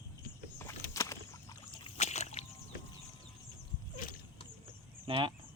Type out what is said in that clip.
นะฮะ